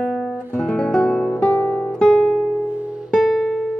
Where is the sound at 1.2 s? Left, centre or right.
Left.